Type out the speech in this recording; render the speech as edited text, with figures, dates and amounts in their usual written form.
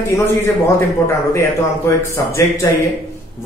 तीनों चीजें बहुत इंपॉर्टेंट होती है। या तो हमको एक सब्जेक्ट चाहिए,